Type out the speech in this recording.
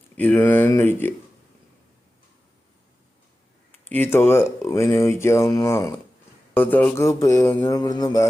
20,000 രൂപയ്ക്ക് ഈ തുക വിനിയോഗിക്കാവുന്നതാണ്. ഉപഭോക്താക്കൾക്ക് പ്രയോജനപ്പെടുന്ന.